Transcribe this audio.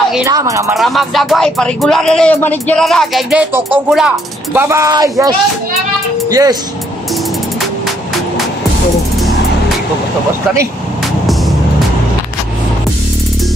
Ina, mga maramag dagway, paregular na yung manager na, kay di, tukong ko na. Bye-bye! Yes! Yes! Ito, basta-basta ni.